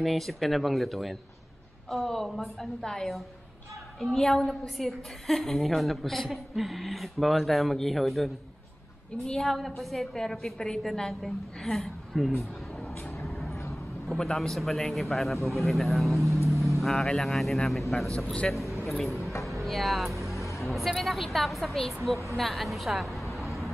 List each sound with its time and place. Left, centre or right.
0.0 s a woman's voice: centre
16.4 s vehicle: centre
16.9 s a woman's voice: centre
17.2 s a woman's voice: centre
18.2 s a man's voice: left
18.5 s a man's voice: centre
20.3 s vehicle: left
20.6 s a woman's voice: centre